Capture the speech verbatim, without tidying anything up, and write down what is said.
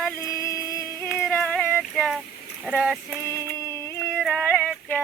आली रळ्याच्या रशी रळ्याच्या.